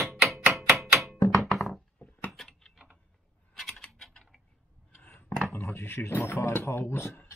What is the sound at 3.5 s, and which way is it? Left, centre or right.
Typing, centre.